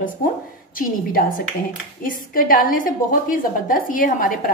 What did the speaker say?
Spoon चीनी भी डाल सकते हैं। इसके डालने से बहुत ही ज़बरदस्त ये हमारे।